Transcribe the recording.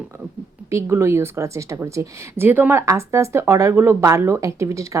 পিকগুলো use করার চেষ্টা করেছি। যেহেতু আমার আস্তে আস্তে অর্ডারগুলো বাড়লো অ্যাক্টিভিটির।